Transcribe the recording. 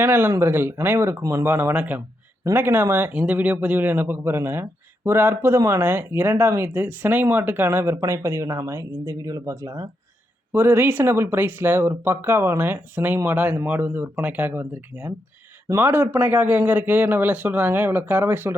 Channel நண்பர்கள் அனைவருக்கும் அன்பான வணக்கம். இன்றைக்கி நாம் இந்த வீடியோ பதிவில் என்ன பார்க்க போகிறோன்னா, ஒரு அற்புதமான இரண்டாம் ஈத்து சினை மாட்டுக்கான விற்பனை பதிவு நாம் இந்த வீடியோவில் பார்க்கலாம். ஒரு ரீசனபிள் ப்ரைஸில் ஒரு பக்காவான சினை மாடாக இந்த மாடு வந்து விற்பனைக்காக வந்திருக்குங்க. இந்த மாடு விற்பனைக்காக எங்கே இருக்குது, என்ன விலை சொல்கிறாங்க, இவ்வளோ கறவை சொல்கிறாங்க.